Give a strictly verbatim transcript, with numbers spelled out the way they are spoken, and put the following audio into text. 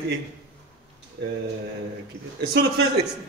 إيه؟ آه كبيرة. ال solid phase.